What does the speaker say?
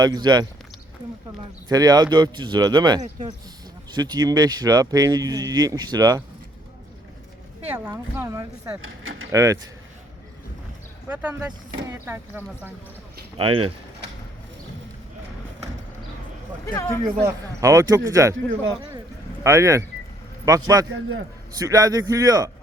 Güzel. Yumurtalar güzel. Tereyağı 400 lira değil mi? Evet, 400 lira. Süt 25 lira, peynir 170 lira. Fiyatlarımız normal, güzel. Evet. Vatandaş için yeter ki Ramazan. Aynen. Getiriyor bak. Hava çok güzel. Getiriyor bak. Aynen. Bak bak. Sütler dökülüyor.